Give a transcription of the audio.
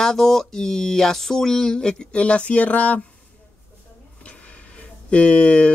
Y azul en la sierra.